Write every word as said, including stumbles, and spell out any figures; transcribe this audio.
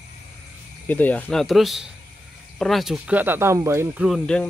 Gitu ya. Nah, terus pernah juga tak tambahin grundeng.